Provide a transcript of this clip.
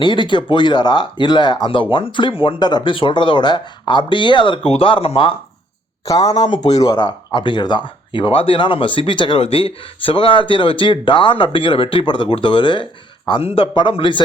நீடிக்க போகிறாரா, இல்லை அந்த one film wonder அப்படின்னு சொல்கிறத விட அப்படியே அதற்கு உதாரணமாக காணாமல் போயிடுவாரா அப்படிங்கிறது தான். இப்போ பார்த்தீங்கன்னா நம்ம சிபி சக்கரவர்த்தி சிவகார்த்திகேயனை வச்சு டான் அப்படிங்கிற வெற்றி படத்தை கொடுத்தவர். அந்த படம் ரிலீஸ்.